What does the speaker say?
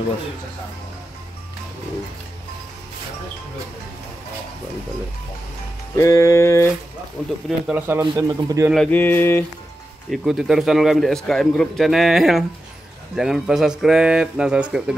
Bos. Oke, untuk video setelah salon dan video lagi, ikuti terus channel kami di SKM Group Channel. Jangan lupa subscribe. Nah, subscribe.